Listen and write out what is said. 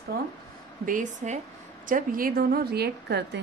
Strong base है। जब ये दोनों रिएक्ट करते